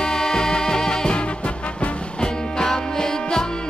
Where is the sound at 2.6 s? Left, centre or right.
Centre.